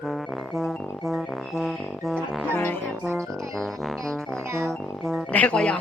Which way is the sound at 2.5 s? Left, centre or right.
Left.